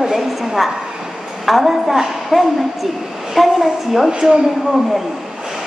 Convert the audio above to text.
電車は阿波座本町谷町4丁目方面。